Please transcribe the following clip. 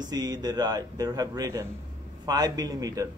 See they have written 5 millimeter.